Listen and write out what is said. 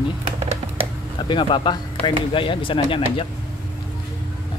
Tapi nggak apa-apa, keren juga ya, bisa nanjak-nanjak.